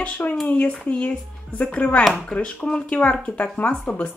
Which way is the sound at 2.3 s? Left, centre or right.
Centre.